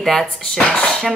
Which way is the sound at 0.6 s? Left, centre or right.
Centre.